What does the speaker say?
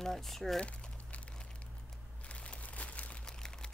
Not sure.